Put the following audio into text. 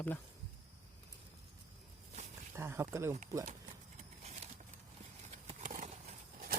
เนาะ ตาเขาก็เริ่มเปื้อน